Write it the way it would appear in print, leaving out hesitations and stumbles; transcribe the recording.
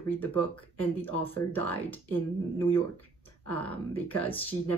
Read the book, and the author died in New York because she never